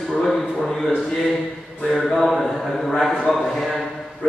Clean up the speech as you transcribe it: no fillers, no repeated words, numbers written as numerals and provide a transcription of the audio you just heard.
We're looking for in USTA player development, having the racket above the hand.